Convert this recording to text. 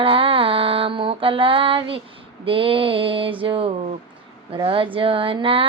મોકલાવી દેજો. વ્રજના.